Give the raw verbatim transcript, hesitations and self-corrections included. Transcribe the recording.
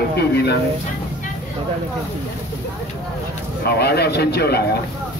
避免人。好啊，要先就来啊。